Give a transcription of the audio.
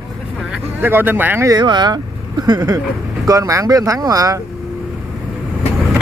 Chứ coi trên mạng cái gì mà. Coi trên mạng biết anh thắng mà.